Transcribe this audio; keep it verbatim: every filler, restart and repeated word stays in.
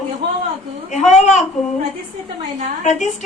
యెహోవాకు యెహోవాకు ప్రతిష్ఠితమైన. ప్రతిష్ఠ.